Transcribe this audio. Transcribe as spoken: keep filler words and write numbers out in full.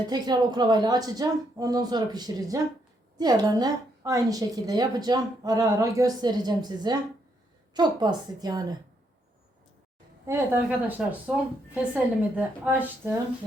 Tekrar oklavayla açacağım. Ondan sonra pişireceğim. Diğerlerine aynı şekilde yapacağım. Ara ara göstereceğim size. Çok basit yani. Evet arkadaşlar, son teselimi de açtım.